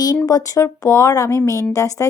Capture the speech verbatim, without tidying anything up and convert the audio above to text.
তিন বছর পর আমি মেন রাস্তায়।